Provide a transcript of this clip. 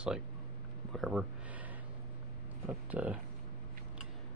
Like, whatever. But